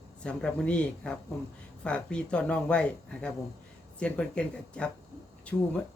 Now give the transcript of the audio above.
สำหรับมื้อนี้ครับผมฝากพี่ต้อนน้องไว้นะครับผมเซียนขอนแก่นกับจับชู